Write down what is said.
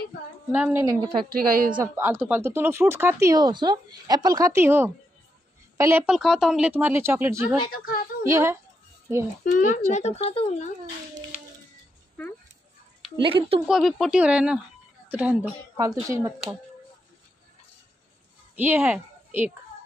नाम नहीं लेंगे फैक्ट्री का ये सब आलतू फालतू। तुम लोग फ्रूट्स खाती हो? सुनो, एप्पल खाती हो? पहले एप्पल खाओ तो हम ले तुम्हारे लिए चॉकलेट जी भर। मैं तो खाता हूँ। ये है, ये है। मैं तो खाता हूँ ना। हाँ? लेकिन तुमको अभी पोटी हो रहा है ना, तो रहने दो, फालतू चीज़ मत खाओ। ये है एक।